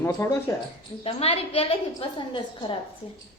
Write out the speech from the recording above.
થોડો છે. તમારી પહેલેથી પસંદ જ ખરાબ છે.